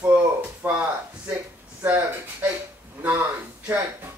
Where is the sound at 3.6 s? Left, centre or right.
Right.